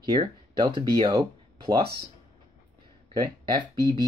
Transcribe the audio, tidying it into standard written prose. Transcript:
Here, delta BO plus, okay, FBB